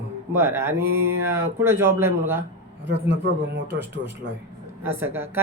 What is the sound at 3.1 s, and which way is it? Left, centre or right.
Speech, right.